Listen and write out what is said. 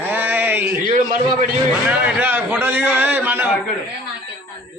Photo దిగు మనం.